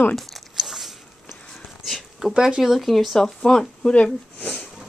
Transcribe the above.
Go back to your licking yourself. Fine. Whatever.